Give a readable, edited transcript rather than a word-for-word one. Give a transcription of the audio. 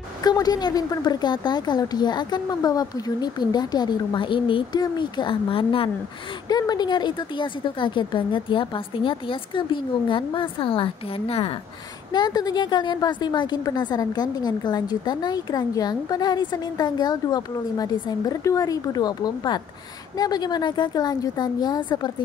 Kemudian Erwin pun berkata kalau dia akan membawa Bu Yuni pindah dari rumah ini demi keamanan. Dan mendengar itu Tias itu kaget banget ya, pastinya Tias kebingungan masalah dana. Nah, tentunya kalian pasti makin penasaran kan dengan kelanjutan Naik Ranjang pada hari Senin tanggal 25 Desember 2024. Nah, bagaimanakah kelanjutannya? Seperti